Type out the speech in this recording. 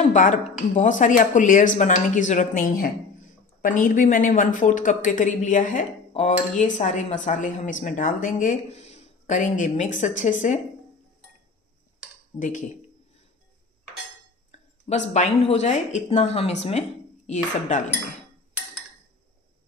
बार बहुत सारी आपको लेयर्स बनाने की ज़रूरत नहीं है। पनीर भी मैंने 1/4 कप के करीब लिया है और ये सारे मसाले हम इसमें डाल देंगे, करेंगे मिक्स अच्छे से। देखिए बस बाइंड हो जाए इतना हम इसमें ये सब डालेंगे।